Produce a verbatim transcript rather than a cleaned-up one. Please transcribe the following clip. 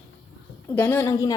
Ganon ang ginagawa.